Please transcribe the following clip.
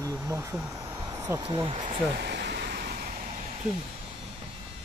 Maşın satılan küçə. Bütün.